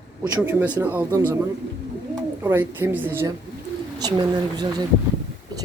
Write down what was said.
Uçum kümesini aldığım zaman orayı temizleyeceğim. Çimenleri güzelce.